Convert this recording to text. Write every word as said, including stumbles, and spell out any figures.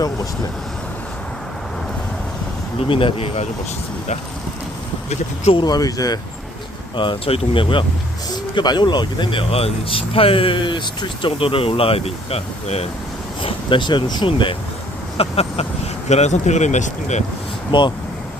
하고 멋있네요. Luminary가 아주 멋있습니다. 이렇게 북쪽으로 가면 이제 어, 저희 동네고요. 꽤 많이 올라오긴 했네요. 한 십팔 Street 정도를 올라가야 되니까 네. 날씨가 좀 추운데 괜한 선택을 했나 싶은데 뭐.